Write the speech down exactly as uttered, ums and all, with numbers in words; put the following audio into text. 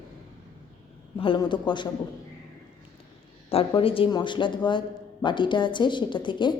ভালো মতো কষাবো। তারপরে যে মশলা ধোয়া বাটিটা আছে সেটা থেকে।